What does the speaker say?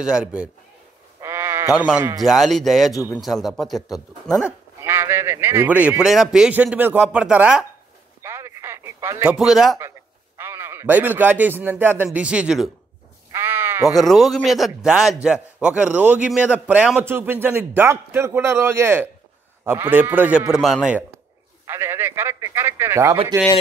జారిపోయాడు. కాబట్టి మనం జాలి దయ చూపించాలి తప్ప తిట్టొద్దు నాన్న. ఎప్పుడైనా పేషెంట్ మీద కోప్పడతారా? తప్పు కదా. బైబిల్ కాటేసిందంటే అతను డిసీజుడు. ఒక రోగి మీద ఒక రోగి మీద ప్రేమ చూపించని డాక్టర్ కూడా రోగే. అప్పుడు ఎప్పుడో చెప్పాడు మా అన్నయ్య. కాబట్టి నేను.